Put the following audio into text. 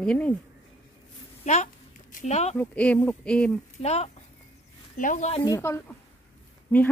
เห็นนี่ แล้ว ลูกเอมลูกเอม แล้วก็อันนี้ก็ มี